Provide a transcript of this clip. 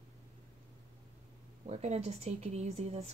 We're going to just take it easy this